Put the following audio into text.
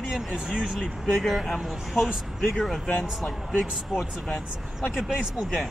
Stadium is usually bigger and will host bigger events like big sports events, like a baseball game.